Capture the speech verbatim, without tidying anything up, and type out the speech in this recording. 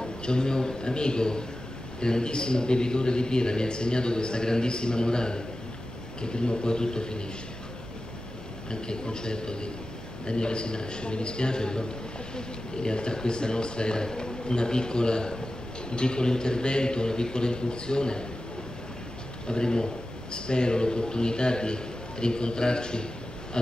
C'è un mio amico, grandissimo bevitore di birra, mi ha insegnato questa grandissima morale, che prima o poi tutto finisce. Anche il concerto di Daniele Sinasce, mi dispiace, però in realtà questa nostra era una piccola, un piccolo intervento, una piccola incursione. Avremo, spero, l'opportunità di rincontrarci.